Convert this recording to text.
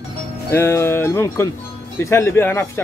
اللي ممكن تسلي بيها نفسك.